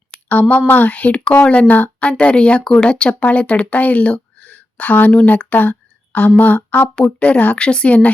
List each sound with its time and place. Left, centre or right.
0.3 s speech: left